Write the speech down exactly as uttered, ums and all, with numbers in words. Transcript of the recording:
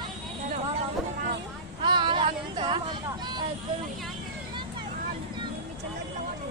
ఆ, అది ఉందా?